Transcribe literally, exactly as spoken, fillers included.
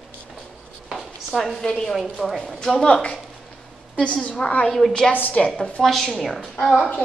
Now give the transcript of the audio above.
So I'm videoing boringly. So look, this is where how you adjust it, the flush mirror. Oh, okay.